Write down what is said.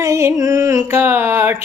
காட்சி.